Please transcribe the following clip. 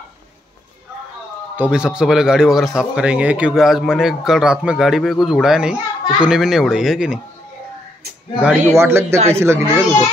तो अभी सबसे पहले गाड़ी वगैरह साफ करेंगे, क्योंकि आज मैंने कल रात में गाड़ी पे कुछ उड़ाया नहीं, तो तूने भी नहीं उड़ाई है कि नहीं? गाड़ी की वाट लग देख कैसी लगी है उधर।